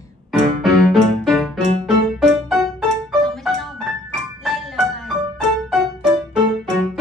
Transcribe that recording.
ฟัง metronome เล่นเร็วไป